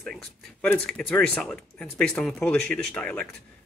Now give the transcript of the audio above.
Things. But it's very solid, and it's based on the Polish Yiddish dialect.